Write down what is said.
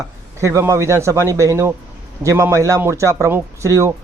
ખેડબ્રહ્મા વિધાનસભાની બહેનો, જેમાં મહિલા મોરચા પ્રમુખશ્રીઓ.